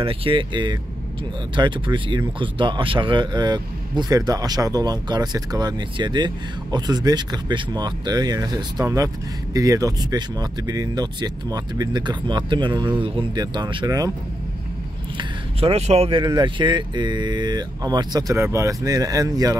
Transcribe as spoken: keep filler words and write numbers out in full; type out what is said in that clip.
Ki e, Toyota Prius iyirmi kuzda aşağı e, buferdə aşağıda olan qara setkalar neçədir? otuz beş qırx beş manatdır. Yəni standart bir yerdə otuz beş manatdır, birində otuz yeddi manatdır, birində qırx manatdır. Mən ona uyğun deyə danışıram. Sonra sual verirlər ki, e, amortizatorlar barəsində, yəni ən yararlı